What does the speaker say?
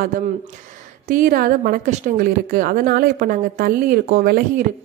தீராத மனக்கஷ்டங்கள் இருக்குது, அதனால் இப்போ நாங்கள் தள்ளி இருக்கோம், விலகி இருக்கோம்.